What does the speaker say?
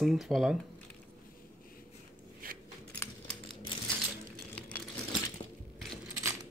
Falan.